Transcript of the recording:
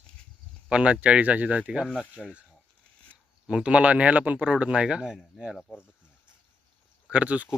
50-40 अशी जाते का? 50-40 हा. मग तुम्हाला न्यायला पण परवडत नाही का? नाही, न्यायला परवडत नाही. खर्चच खूप.